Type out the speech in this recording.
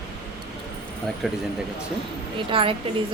আরেকটা ডিজাইন দেখাচ্ছি। এটা আরেকটা ডিজাইন।